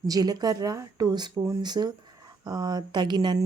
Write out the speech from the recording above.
జీలకర్ర 2 స్పూన్స్, తగినన్ని.